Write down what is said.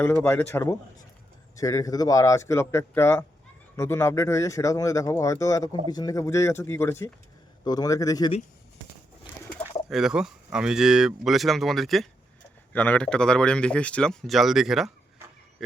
এগুলোকে বাইরে ছাড়বো, ছেড়ে খেতে দেবো। আর আজকে লফটে একটা নতুন আপডেট হয়েছে, সেটাও তোমাদের দেখাবো। হয়তো এতক্ষণ পিছন থেকে বুঝেই গেছো কী করেছি, তো তোমাদেরকে দেখিয়ে দিই। এই দেখো, আমি যে বলেছিলাম তোমাদেরকে রানাঘাটে একটা দাদার বাড়ি আমি দেখে এসেছিলাম, জাল দিয়ে ঘেরা।